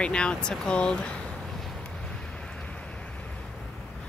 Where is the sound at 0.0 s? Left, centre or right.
Centre.